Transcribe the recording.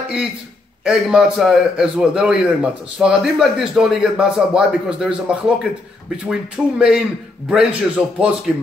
Eat egg matzah as well. They don't eat egg matzah. Sfaradim like this don't eat egg matzah. Why? Because there is a machloket between two main branches of poskim.